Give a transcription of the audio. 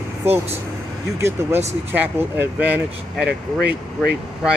Folks, you get the Wesley Chapel Advantage at a great, great price.